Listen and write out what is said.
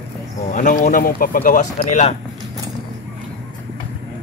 O, anong una mong papagawa sa kanila?